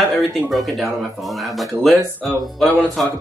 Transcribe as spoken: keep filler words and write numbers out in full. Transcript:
I have everything broken down on my phone. I have like a list of what I want to talk about.